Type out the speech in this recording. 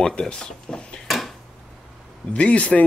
Want this. These things.